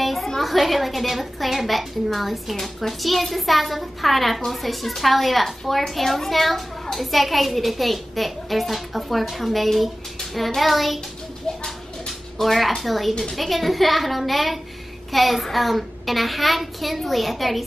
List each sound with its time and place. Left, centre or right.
0.0 s a sound: centre
0.4 s a woman's voice: centre
12.4 s a woman's voice: centre